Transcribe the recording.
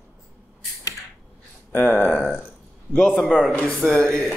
Gothenburg is.